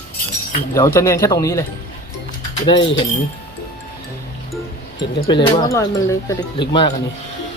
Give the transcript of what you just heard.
เดี๋ยวจะเนียนแค่ตรงนี้เลย จะได้เห็น เห็นกันไปเลยว่า รอยมันลึกอะดิ ลึกมากอันนี้